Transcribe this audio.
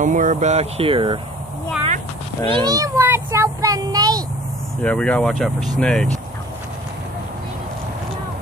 Somewhere back here. Yeah. We need to watch out for snakes. Yeah, we got to watch out for snakes.